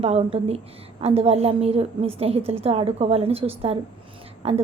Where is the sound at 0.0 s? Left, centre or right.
Right.